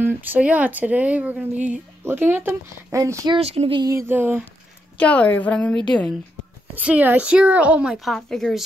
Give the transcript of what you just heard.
So yeah, today we're going to be looking at them, and here's going to be the gallery of what I'm going to be doing. So yeah, here are all my Popfigures.